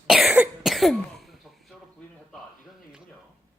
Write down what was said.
아무튼 적극적으로 부인을 했다 이런 얘기군요.